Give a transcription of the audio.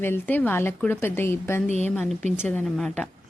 వెళ్తే వాళ్ళకు కూడా పెద్ద ఇబ్బంది ఏం అనిపించదనమాట.